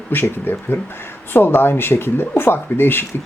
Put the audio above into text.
Bu şekilde yapıyorum. Solda aynı şekilde ufak bir değişiklik.